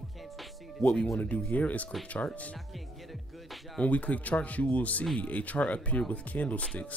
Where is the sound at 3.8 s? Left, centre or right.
Left.